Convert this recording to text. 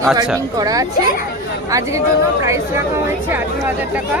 আচ্ছা। করা আছে। আজকের জন্য প্রাইস রাখা হয়েছে 18,000 টাকা।